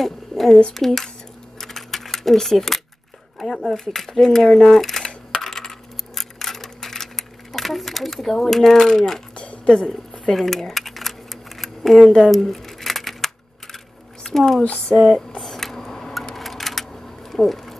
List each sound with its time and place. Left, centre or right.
0.0 s speech: centre
1.6 s coin: centre
3.3 s speech: centre
3.8 s coin: centre
9.4 s a sound: left
10.3 s typing: centre
12.2 s a sound: centre
14.2 s speech: centre
15.1 s camera: centre
16.3 s sewing machine: centre